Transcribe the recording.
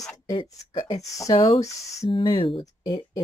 It's so smooth. It